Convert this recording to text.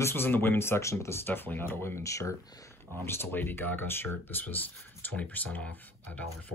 This was in the women's section, but this is definitely not a women's shirt. Just a Lady Gaga shirt. This was 20% off, $1.49.